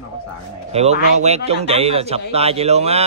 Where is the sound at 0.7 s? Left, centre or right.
Right.